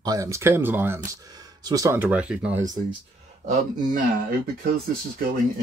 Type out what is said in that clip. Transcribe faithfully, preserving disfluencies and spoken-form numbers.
I Ms, K Ms and I Ms. So we're starting to recognize these. Um, now, because this is going